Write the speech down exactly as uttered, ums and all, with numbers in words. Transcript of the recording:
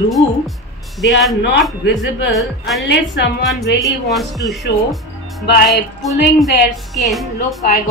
Glue. They are not visible unless someone really wants to show by pulling their skin. Look, I